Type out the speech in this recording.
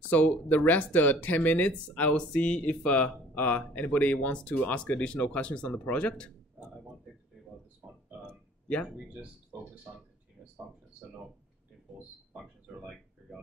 So the rest 10 minutes, I will see if anybody wants to ask additional questions on the project. I want to say about this one. Yeah. Should we just focus on continuous functions, so no impulse functions or like periodic?